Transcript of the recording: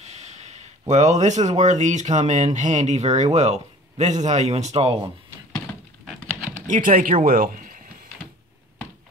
Well, this is where these come in handy very well. This is how you install them. You take your wheel.